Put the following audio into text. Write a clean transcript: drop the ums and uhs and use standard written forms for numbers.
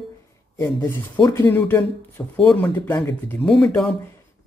and this is 4 kilonewton. So 4 multiplying it with the moment arm.